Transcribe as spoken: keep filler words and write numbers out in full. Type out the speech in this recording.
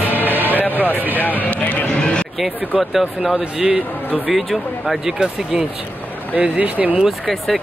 Até a próxima. Quem ficou até o final do, dia, do vídeo, a dica é o seguinte: existem músicas.